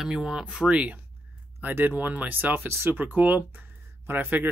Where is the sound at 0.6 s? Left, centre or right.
Right.